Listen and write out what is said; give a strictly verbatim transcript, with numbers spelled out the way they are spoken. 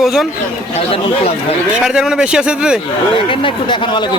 ওজন? সাড়ে চার মণ প্লাস ভাই। সাড়ে চার মানে বেশি আছে তো? দেখেন না, একটু দেখান ভালো করে।